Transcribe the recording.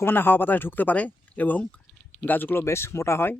মানে হাওয়া বাতাস ঢুকতে পারে এবং গাছগুলো বেশ মোটা হয়।